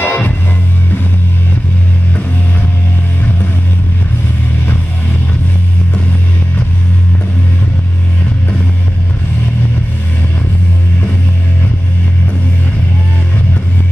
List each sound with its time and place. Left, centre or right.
0.0 s music: left